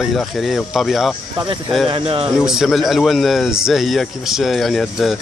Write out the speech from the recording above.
إلى اخره والطبيعة. بطبيعة الحال هنا يعني واستعمال الألوان الزاهيه، كيفاش يعني هاد.